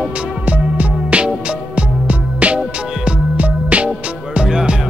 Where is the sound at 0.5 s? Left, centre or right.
Right.